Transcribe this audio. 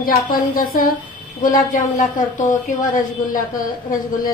म्हणजे आपण जसं गुलाबजामला करतो किंवा रसगुल्ल्याला.